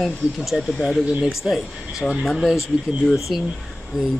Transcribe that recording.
We can chat about it the next day. So on Mondays we can do a thing where you